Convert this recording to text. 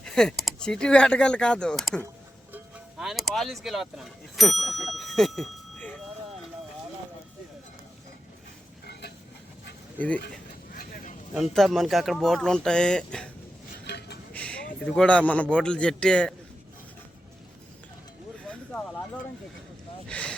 City వేటగాళ్ళు కాదు. ఆయన కాలేజీకి వెళ్ళి వస్తున్నాను. ఇది అంతా మనకి అక్కడ బోట్లు ఉంటాయి. ఇది కూడా మన బోట్లు జట్టి.